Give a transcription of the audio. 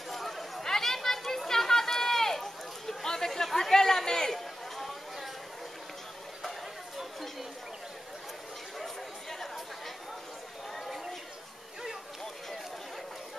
Allez, petit scarabée! Prends avec la plus belle lamelle.